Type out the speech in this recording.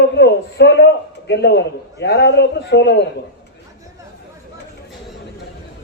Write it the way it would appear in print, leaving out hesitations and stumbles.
ಒಬ್ರು ಸೋಲೋ ಗೆಲ್ಲೋವರೆಗೂ, ಯಾರಾದ್ರೂ ಒಬ್ರು ಸೋಲೋವರೆಗೂ.